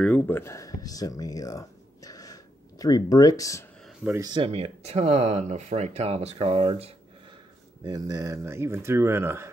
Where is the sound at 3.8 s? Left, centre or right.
Centre.